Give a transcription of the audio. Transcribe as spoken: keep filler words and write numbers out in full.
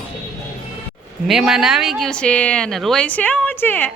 મહેમાન આવી ગયું છે અને રોય છે, શું છે?